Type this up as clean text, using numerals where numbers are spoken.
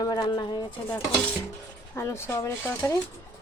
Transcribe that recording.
আমার রান্না হয়ে গেছে, দেখো আলু সোয়াবিনের তরকারি।